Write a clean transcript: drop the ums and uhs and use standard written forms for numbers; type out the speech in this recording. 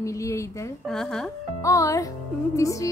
मिली है इधर। हाँ। और तीसरी।